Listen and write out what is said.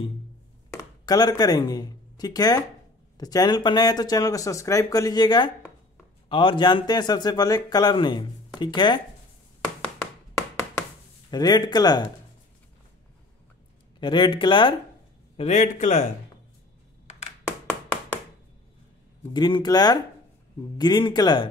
Colour करेंगे। ठीक है, तो चैनल पर नए हैं तो चैनल को सब्सक्राइब कर लीजिएगा और जानते हैं सबसे पहले कलर नेम। ठीक है, red colour, red colour, red colour, green colour, green colour.